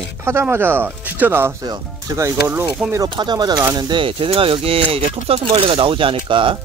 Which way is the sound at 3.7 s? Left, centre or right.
Right.